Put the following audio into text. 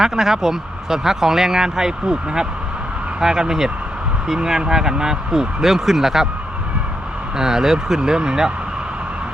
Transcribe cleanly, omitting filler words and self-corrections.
พักนะครับผมส่วนพักของแรงงานไทยปลูกนะครับ พากันมาเห็ดทีมงานพากันมาปลูกเริ่มขึ้นแล้วครับ เริ่มขึ้นเริ่มอย่างแล้ว